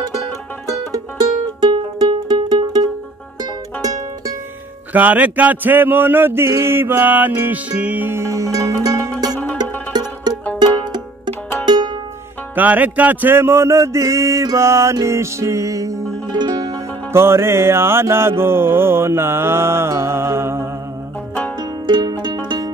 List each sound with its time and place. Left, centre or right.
0.7 s music: right
4.9 s music: centre
8.1 s music: right
9.6 s music: right
10.4 s music: centre
11.6 s music: right
12.5 s music: right
16.3 s music: right
17.1 s music: right
21.8 s music: right